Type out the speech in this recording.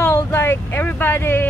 Like everybody.